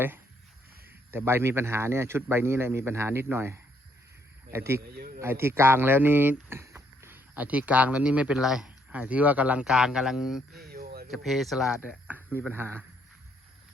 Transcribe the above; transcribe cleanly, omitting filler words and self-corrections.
แต่ใบมีปัญหาเนี่ย ชุดใบนี้เลยมีปัญหานิดหน่อย ไอ้ที่กลางแล้วนี่ ไอ้ที่กลางแล้วนี่ไม่เป็นไรไอ้ที่ว่ากำลังกลางกำลัง จะเพสลาดเนี่ยมีปัญหา